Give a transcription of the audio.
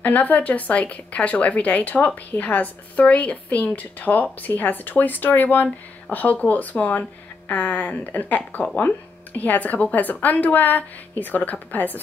Another just like casual everyday top. He has three themed tops. He has a Toy Story one, a Hogwarts one, and an Epcot one. He has a couple pairs of underwear. He's got a couple pairs of